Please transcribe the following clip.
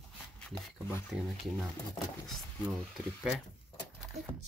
Ele fica batendo aqui no tripé.